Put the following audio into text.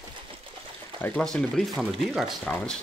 Ik las in de brief van de dierenarts trouwens.